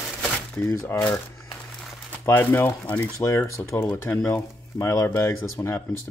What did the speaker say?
These are 5 mil on each layer, so total of 10 mil Mylar bags. This one happens to